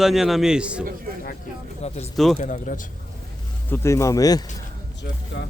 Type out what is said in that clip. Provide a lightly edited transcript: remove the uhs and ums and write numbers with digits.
Na miejscu. Można też Tu? zdjęcie nagrać. Tutaj mamy. Drzewka.